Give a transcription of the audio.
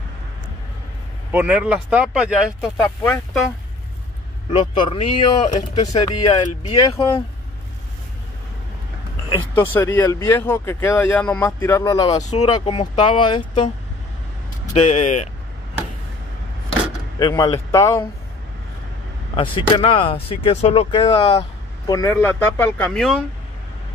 Poner las tapas, ya esto está puesto. Los tornillos, este sería el viejo. Esto sería el viejo que queda ya nomás tirarlo a la basura. Como estaba esto de en mal estado. Así que nada, así que solo queda poner la tapa al camión.